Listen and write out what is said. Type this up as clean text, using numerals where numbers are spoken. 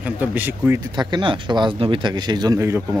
এখন তো বেশি কুয়েতি থাকে না, সব আজনবী থাকে, সেই জন্য এইরকম।